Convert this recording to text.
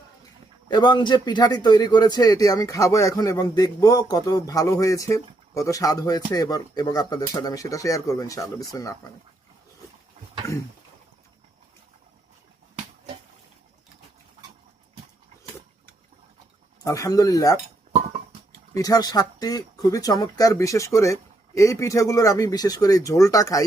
এবং যে পিঠাটি তৈরি করেছে এটি আমি খাবো এখন এবং দেখব কত ভালো হয়েছে, কত স্বাদ হয়েছে, এবং আপনাদের সাথে আমি সেটা শেয়ার করবো ইনশাআল্লাহ। বিসমিল্লাহির রহমানির রহিম। আলহামদুলিল্লাহ, পিঠার স্বাদটি খুবই চমৎকার। বিশেষ করে এই পিঠাগুলোর আমি বিশেষ করে এই ঝোলটা খাই।